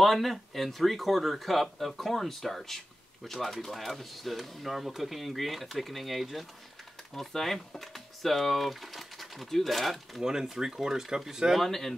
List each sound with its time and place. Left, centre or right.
0.0 s speech: centre
10.2 s speech: centre
11.6 s speech: centre